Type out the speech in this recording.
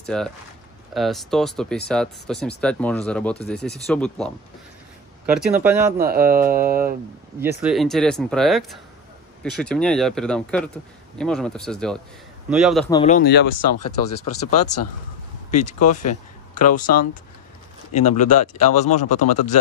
100, 150, 175 можно заработать здесь, если все будет плавно. Картина понятна. Если интересен проект, пишите мне, я передам Керту, и можем это все сделать. Но я вдохновлен, и я бы сам хотел здесь просыпаться, пить кофе, круассан и наблюдать. А возможно, потом этот взять.